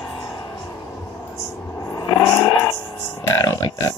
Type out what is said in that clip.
Yeah, I don't like that.